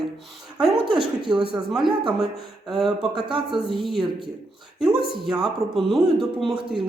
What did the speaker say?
А йому теж хотілося з малятами покататися з гірки. І ось я пропоную допомогти.